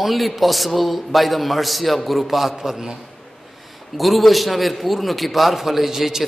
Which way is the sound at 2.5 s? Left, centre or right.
Centre.